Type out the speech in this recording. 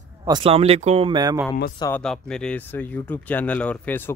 अस्सलाम वालेकुम, मैं मोहम्मद साद, आप मेरे इस यूट्यूब चैनल और फेसबुक।